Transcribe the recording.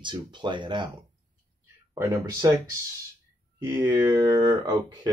to play it out. All right, number 6 here. Okay.